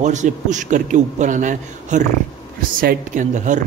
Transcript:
से पुश करके ऊपर आना है हर सेट के अंदर, हर।